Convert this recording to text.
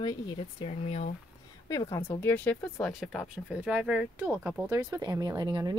A heated steering wheel. We have a console gear shift with select shift option for the driver, dual cup holders with ambient lighting underneath.